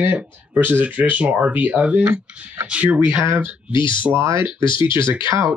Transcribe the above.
Versus a traditional RV oven. Here we have the slide. This features a couch.